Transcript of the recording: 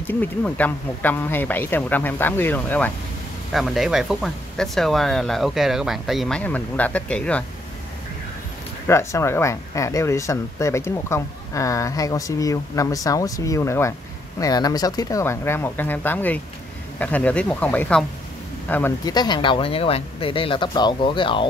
99%, 127 trên 128 GB luôn rồi các bạn. Rồi mình để vài phút test sơ qua là ok rồi các bạn, tại vì máy này mình cũng đã test kỹ rồi. Rồi xong rồi các bạn. Dell Precision T7910, hai con CPU 56 CPU này các bạn. Cái này là 56 thread đó các bạn, RAM 128 GB, card hình GTX 1070. Mình chỉ test hàng đầu thôi nha các bạn. Thì đây là tốc độ của cái ổ.